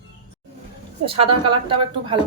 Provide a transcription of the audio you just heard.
সাদা কালারটাও একটু ভালো।